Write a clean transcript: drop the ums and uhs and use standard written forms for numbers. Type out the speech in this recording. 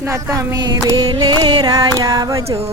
તમે વેલેરા આવજો.